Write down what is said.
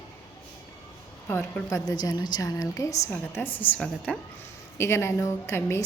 Powerful ಪದ್ಮಜಾನು ಚಾನಲ್ಗೆ ಸ್ವಾಗತ ಸುಸ್ವಾಗತ. ಈಗ ನಾನು ಕಮ್ಮಿ.